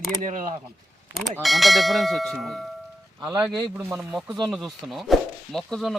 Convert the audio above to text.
లాగా ఉంది. అంత డిఫరెన్స్ వచ్చింది. అలాగే ఇప్పుడు మనం మొక్కజొన్న చూస్తున్నాం. మొక్కజొన్న.